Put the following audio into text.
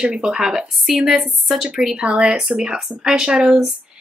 Sure people have seen this. It's such a pretty palette. So we have some eyeshadows.